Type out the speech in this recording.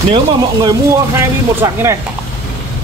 Nếu mà mọi người mua hai pin một sạc như này.